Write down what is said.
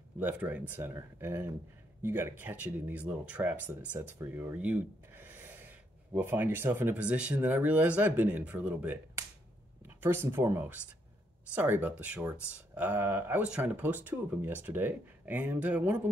left, right, and center. And you got to catch it in these little traps that it sets for you, or you will find yourself in a position that I realized I've been in for a little bit. First and foremost, sorry about the shorts. I was trying to post two of them yesterday, and one of them